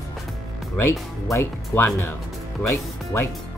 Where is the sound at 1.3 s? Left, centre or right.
Left.